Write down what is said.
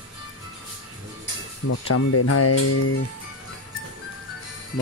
100 đến 2.